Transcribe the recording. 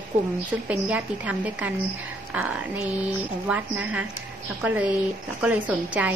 กลุ่มซึ่งเป็นญาติธรรมด้วยกัน ในของวัดนะคะเราก็เลยสนใจ